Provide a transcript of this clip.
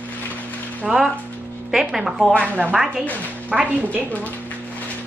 Đó, tép này mà kho ăn là bá cháy luôn, bá cháy bù chét luôn á.